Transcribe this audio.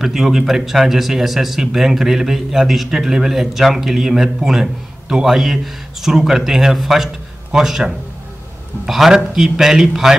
प्रतियोगी परीक्षाएं जैसे SSC, bank, railway आदि state level exam के लिए महत्वपूर्ण है। तो आइए शुरू करते हैं। फर्स्ट क्वेश्चन, भारत की पहली